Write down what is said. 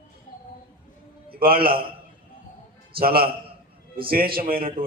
ఇవాళ చాలా విశేషమైనటువంటి.